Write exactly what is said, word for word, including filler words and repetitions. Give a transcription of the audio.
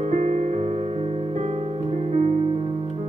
(no speech)